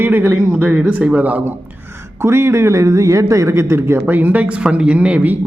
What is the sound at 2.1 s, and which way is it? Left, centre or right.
A man's voice, right.